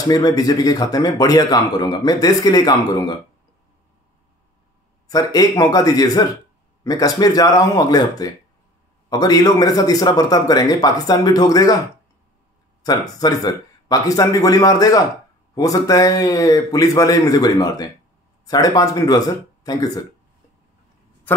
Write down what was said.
कश्मीर में बीजेपी के खाते में बढ़िया काम करूंगा, मैं देश के लिए काम करूंगा। सर एक मौका दीजिए सर, मैं कश्मीर जा रहा हूं अगले हफ्ते। अगर ये लोग मेरे साथ इस तरह बर्ताव करेंगे, पाकिस्तान भी ठोक देगा sir, sorry sir, Pakistan भी गोली मार देगा, हो सकता है पुलिस वाले मुझे गोली मार दें। 5.5 मिनट हुआ sir, thank you sir.